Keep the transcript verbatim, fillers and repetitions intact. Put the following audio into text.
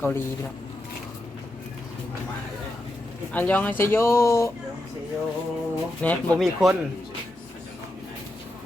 กาหลีพี่น้อง 안녕하세요 เนี่ยบ่มีคน